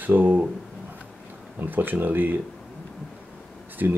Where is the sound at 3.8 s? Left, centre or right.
Right.